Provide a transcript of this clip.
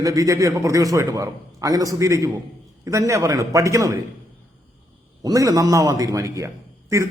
BJP ചിലപ്പോൾ പ്രതിപക്ഷമായിട്ട് മാറും. അങ്ങനെ സ്ഥിതിയിലേക്ക് പോകും. ഇതന്നെയാണ് പറയുന്നത്. പഠിക്കണവർ ഒന്നെങ്കിലും നന്നാവാൻ തീരുമാനിക്കുക.